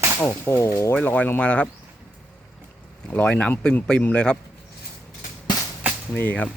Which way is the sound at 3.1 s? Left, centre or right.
Centre.